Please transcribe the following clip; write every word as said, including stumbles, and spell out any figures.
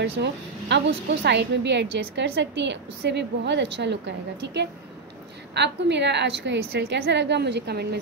हों, आप उसको साइड में भी एडजस्ट कर सकती हैं, उससे भी बहुत अच्छा लुक आएगा, ठीक है। आपको मेरा आज का हेयर स्टाइल कैसा लगा मुझे कमेंट में।